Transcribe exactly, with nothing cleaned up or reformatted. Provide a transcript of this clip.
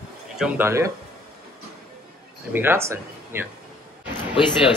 Идем далее. Эмиграция? Нет. Выстрелил.